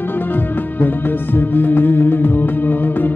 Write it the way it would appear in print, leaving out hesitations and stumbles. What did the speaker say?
Ben de seni yollar.